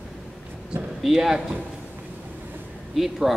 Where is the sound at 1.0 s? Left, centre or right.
Centre.